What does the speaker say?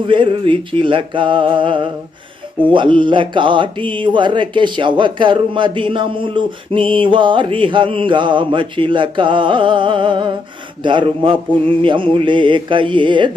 వెర్రి చిలక. వల్ల కాటి వరకే శవకర్మ దినములు నీ వారి హంగామ చిలక. ధర్మ పుణ్యము లేక ఏ.